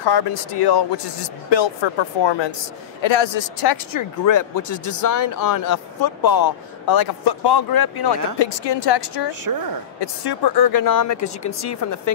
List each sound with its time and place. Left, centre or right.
0.0 s speech: left
3.7 s speech: left
8.4 s speech: left